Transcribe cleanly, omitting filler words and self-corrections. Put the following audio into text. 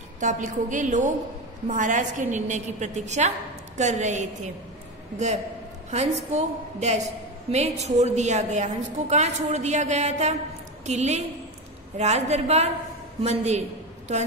तो आप लिखोगे लोग महाराज के निर्णय की प्रतीक्षा कर रहे थे। ग, हंस को डैश में छोड़ दिया गया। हंस को कहाँ छोड़ दिया गया था? किले, राज दरबार, मंदिर। तो।